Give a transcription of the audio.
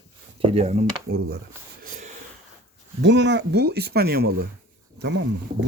Tilia'nın boruları. Bu İspanya malı. Tamam mı?